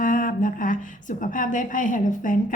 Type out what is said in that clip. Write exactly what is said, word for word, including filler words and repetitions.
พนะคะ สุขภาพได้ไพ่ Hierophant.